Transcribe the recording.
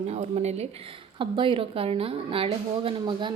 ಅವ್ರ ಮನೇಲಿ ಹಬ್ಬ ಇರೋ ಕಾರಣ ನಾಳೆ ಹೋಗೋಣ ಮಗ.